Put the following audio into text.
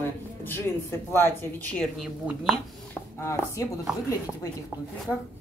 Джинсы, платья, вечерние будни. Все будут выглядеть в этих туфельках.